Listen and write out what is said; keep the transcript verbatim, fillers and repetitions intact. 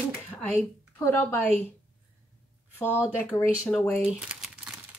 I put all my fall decoration away.